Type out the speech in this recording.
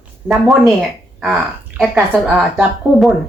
ดับบนนี่แอดก็จับคู่บน